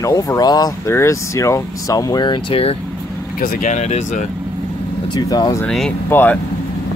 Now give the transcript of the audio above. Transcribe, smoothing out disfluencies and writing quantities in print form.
And overall, there is, you know, some wear and tear because again, it is a 2008, but